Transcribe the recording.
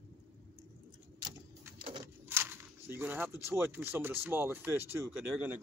So you're gonna have to toy through some of the smaller fish too, because they're gonna